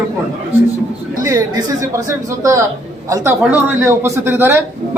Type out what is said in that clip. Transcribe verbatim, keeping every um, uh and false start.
ಇಲ್ಲಿ D C C president ಸುತ್ತ ಅಲ್ತಾಫ್ ಹಳ್ಳೂರು ಇಲ್ಲಿ ಉಪಸ್ಥಿತರಿದ್ದಾರೆ.